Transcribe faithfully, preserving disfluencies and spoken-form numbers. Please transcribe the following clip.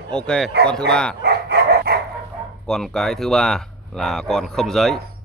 Ok, con thứ ba. Con cái thứ ba là con khâm giấy.